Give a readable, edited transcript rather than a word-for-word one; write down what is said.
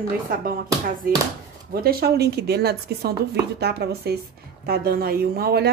Meu sabão aqui caseiro. Vou deixar o link dele na descrição do vídeo, tá? Pra vocês tá dando aí uma olhada.